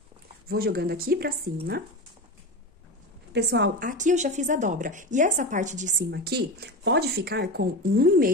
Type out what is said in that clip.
Vou jogando aqui pra cima. Pessoal, aqui eu já fiz a dobra. E essa parte de cima aqui pode ficar com 1,5